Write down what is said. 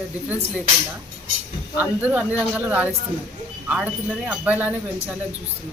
Difference లేకుండా అందరూ అన్ని రంగాల్లో రాణిస్తున్నారు. ఆడపిల్లని అబ్బాయిలానే పెంచాలి అని చూస్తున్నారు.